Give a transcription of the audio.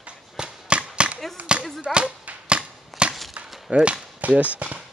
Is it out? Hey, yes.